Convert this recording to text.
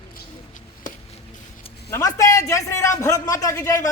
నమస్తే, జై శ్రీరామ్, భరత్ మాతాకి జై.